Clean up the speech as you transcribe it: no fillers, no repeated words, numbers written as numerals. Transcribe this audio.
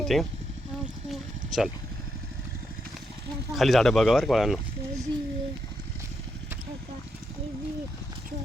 ते चल, खाली झाडं बघा बरं का बाळांनो.